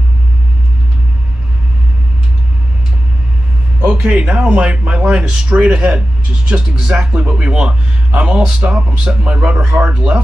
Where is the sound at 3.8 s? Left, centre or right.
Right.